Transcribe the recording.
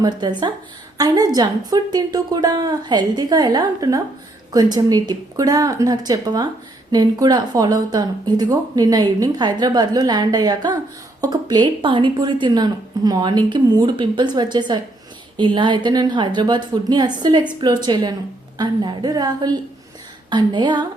మరి తెలుసా? అయినా జంక్ ఫుడ్ తింటూ కూడా హెల్తీగా ఎలా ఉంటున్నావు? కొంచెం నీ టిప్ కూడా నాకు చెప్పవా? నేను కూడా ఫాలో అవుతాను. ఇదిగో నిన్న ఈవినింగ్ హైదరాబాద్లో ల్యాండ్ అయ్యాక ఒక ప్లేట్ పానీపూరి తిన్నాను. మార్నింగ్కి 3 పింపుల్స్ వచ్చేసాయి. ఇలా అయితే నేను హైదరాబాద్ ఫుడ్ని అస్సలు ఎక్స్ప్లోర్ చేయలేను అన్నాడు రాహుల్. అన్నయ్య.